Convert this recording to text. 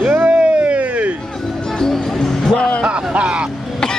Yay!